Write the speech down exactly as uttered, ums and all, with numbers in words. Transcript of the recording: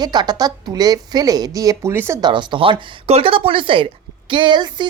কাটাতার তুলে ফেলে দিয়ে পুলিশের দ্বারস্থ হন। কলকাতা পুলিশের কেএলসি।